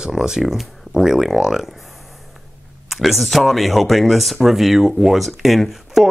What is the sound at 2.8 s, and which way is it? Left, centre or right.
Speech, centre.